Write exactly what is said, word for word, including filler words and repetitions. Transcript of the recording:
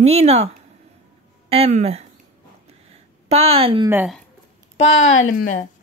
Mina M. Palme, palme.